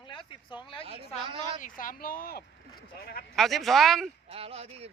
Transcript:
แล้ว12แล้วอีก3รอบอีก3รอบ เอา12 รอบที่